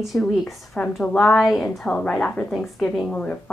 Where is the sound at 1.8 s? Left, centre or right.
Centre.